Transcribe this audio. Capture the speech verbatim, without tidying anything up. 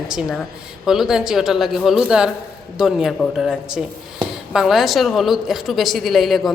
আনছি না, হলুদ আনছি ওটার লাগে হলুদ আর ধনিয়ার পাউডার আনছি। বাংলাদেশের হলুদ একটু বেশি দিলাইলে।